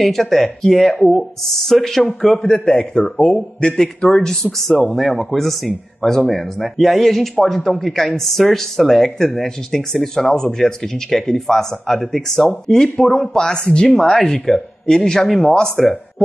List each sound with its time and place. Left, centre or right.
0.0 s speech: centre
2.5 s a man's voice: centre